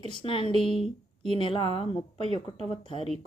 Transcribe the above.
కృష్ణ అండి. ఈ నెల 31వ తారీఖు.